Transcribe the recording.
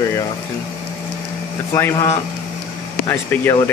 Very often. The Flamehawk, nice big yellow